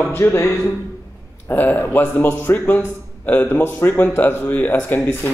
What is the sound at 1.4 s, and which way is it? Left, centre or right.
A man's voice, left.